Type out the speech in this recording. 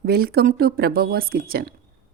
Welcome to Prabava's kitchen.